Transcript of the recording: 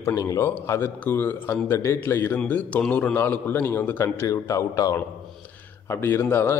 பண்ணீங்களோ அதற்கு அந்த டேட்டில் இருந்து 90 நாளுக்குள்ளே நீங்கள் வந்து கண்ட்ரியை விட்டு அவுட் ஆகணும். அப்படி இருந்தால் தான்.